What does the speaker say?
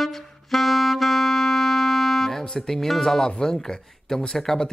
Né? Você tem menos alavanca, então você acaba